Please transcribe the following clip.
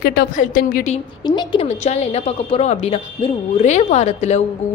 Of health and beauty. இன்றைக்கி நம்ம channel என்ன பார்க்க போகிறோம் அப்படின்னா, வெறும் ஒரே வாரத்தில் உங்கள்